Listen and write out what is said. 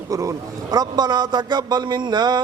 করুন। রব্বানা তাকাব্বাল মিন্না।